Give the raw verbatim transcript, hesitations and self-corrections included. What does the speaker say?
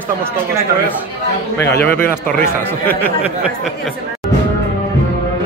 Estamos todos, pues. Venga, yo me pido unas torrijas.